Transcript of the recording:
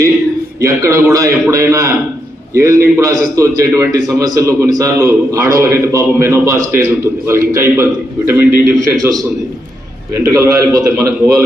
ఎక్కడ కూడా ఎప్పుడైనా ఏజింగ్ ప్రాసెస్తో వచ్చేటువంటి సమస్యల్లో కొన్నిసార్లు ఆడవాళ్ళకైతే పాపం మెనోపాజ్ స్టేజ్ ఉంటుంది, వాళ్ళకి ఇంకా ఇబ్బంది, vitamin D deficiency వస్తుంది, వెంట్రుకలు రాలిపోతే మనకు మొగలు.